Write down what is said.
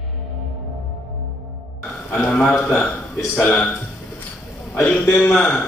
Ana Marta Escalante. Hay un tema